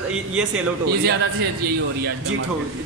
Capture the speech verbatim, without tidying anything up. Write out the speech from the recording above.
ये sell out हो रही है। ये ज़्यादा से यही हो रही है। जी।